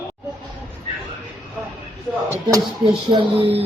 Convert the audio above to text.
Ito specially.